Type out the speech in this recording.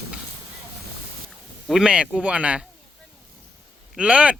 อุ้ยแม่กูบ่นะ เลิศ